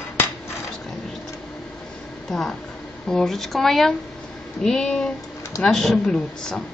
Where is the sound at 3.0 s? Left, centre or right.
Centre.